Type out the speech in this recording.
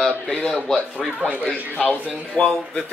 Beta, what, 3.8 thousand? Well, the